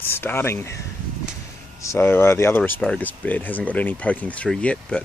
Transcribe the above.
Starting. So the other asparagus bed hasn't got any poking through yet, but